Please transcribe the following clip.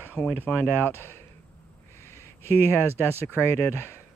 Only to find out he has desecrated